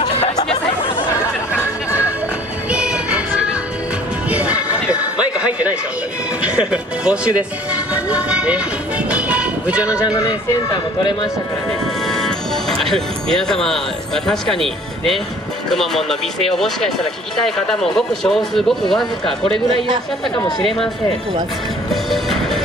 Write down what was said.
マイク入ってないでしょ。没収です。ね、部長のちゃんとね、センターも取れましたからね。皆様は確かにね、くまモンの美声をもしかしたら聞きたい方もごく少数、ごくわずか、これぐらいいらっしゃったかもしれません。